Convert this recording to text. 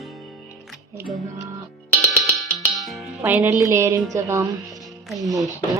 हे बघा, फायनली लेअरिंगचं काम ऑलमोस्ट.